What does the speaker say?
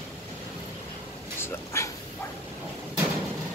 So.